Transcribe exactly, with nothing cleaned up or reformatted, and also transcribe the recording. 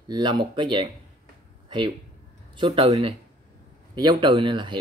là một cái dạng hiệu. Số trừ này, cái dấu trừ này là hiệu.